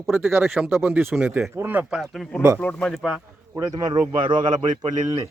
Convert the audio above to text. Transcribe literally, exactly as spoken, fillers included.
प्रतिकारक क्षमता पण दिसून येते. पूर्ण पहा तुम्ही, पूर्ण बर. प्लॉट म्हणजे पहा, कुठे तुम्हाला रोग रोगाला बळी पडलेली नाही.